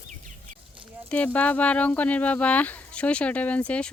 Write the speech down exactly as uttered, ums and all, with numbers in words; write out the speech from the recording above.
তে বাবা, অঙ্কনের বাবা সরিষা উঠে বেনছে।